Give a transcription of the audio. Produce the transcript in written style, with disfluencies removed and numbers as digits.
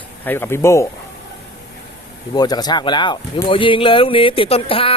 ให้กับพี่โบ พี่โบจะกระชากไปแล้วพี่โบยิงเลยลูกนี้ติดต้นกล้า